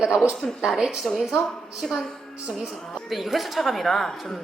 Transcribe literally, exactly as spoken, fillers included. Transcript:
나오고 싶은 날에 지정해서 시간 지정해서. 근데 이게 횟수 차감이라 저는.